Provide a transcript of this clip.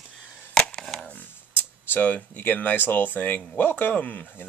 So you get a nice little thing. Welcome!